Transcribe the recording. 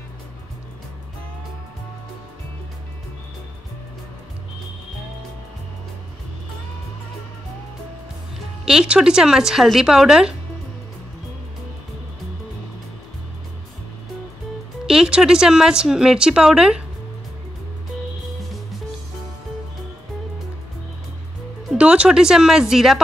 1 छोटी चम्मच हल्दी पाउडर, 1 छोटी चम्मच मिर्ची पाउडर, 2 छोटे चम्मच ज़ीरा।